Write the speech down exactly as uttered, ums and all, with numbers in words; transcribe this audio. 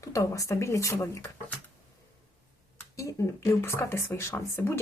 Тут у вас стабільний чоловік. І не упускати свої шанси. Будь.